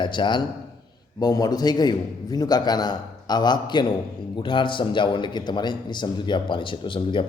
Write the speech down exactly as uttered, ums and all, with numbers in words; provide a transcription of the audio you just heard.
ચાલ, બહુ મોડું થઈ ગયું. વિનુ કાકાના આ વાક્યનો ગૂઢાર્થ સમજાવો, એટલે કે તમારે એની સમજૂતી આપવાની છે. તો સમજૂતી.